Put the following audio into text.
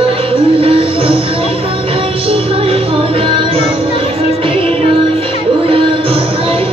ওরা কথায় কথায় সে কল্পনা। ওরা কথায়।